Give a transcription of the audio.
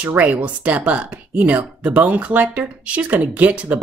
Sheree will step up. You know, the bone collector, she's going to get to the